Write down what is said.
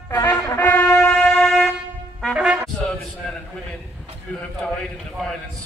Servicemen and women who have died in the violence.